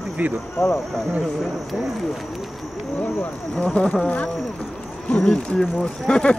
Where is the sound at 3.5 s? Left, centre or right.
Left.